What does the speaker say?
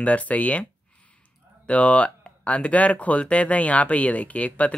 अंदर से ये। तो अंदर खोलते थे यहाँ पे ये देखिए एक पतली।